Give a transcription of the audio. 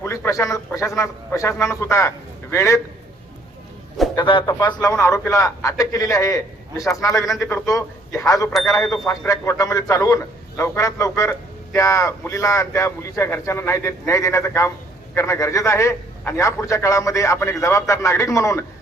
Police प्रशासनानं सुद्धा वेळेत त्याचा तपास लावून आरोपीला अटक केलेली आहे. मी शासनाला विनंती करतो की हा जो प्रकार आहे तो फास्ट ट्रॅक कोर्टामध्ये चालवून लवकरात लवकर त्या मुलीला आणि त्या मुलीच्या घरच्यांना न्याय देण्याचं काम करणं गरजेचं आहे. आणि या पुढच्या काळामध्ये आपण एक जबाबदार नागरिक म्हणून.